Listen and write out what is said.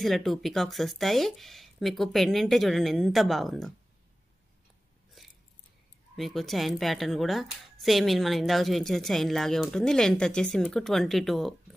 ఇలా 2 పికాక్స్ వస్తాయి. మీకు పెండెంటే చూడండి ఎంత బాగుందో. మీకు చైన్ ప్యాటర్న్ కూడా సేమ్ మనం ఇందాక చూపించిన చైన్ లాగే ఉంటుంది. లెంత్ వచ్చేసి మీకు 22.